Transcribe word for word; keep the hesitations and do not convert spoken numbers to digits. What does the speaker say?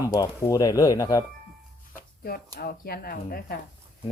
บอกปูได้เลยนะครับ จดเอาเขียนเอาเด้อค่ะ